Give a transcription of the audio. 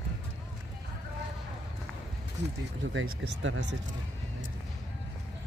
देख लो गाइस किस तरह से चल रहा है।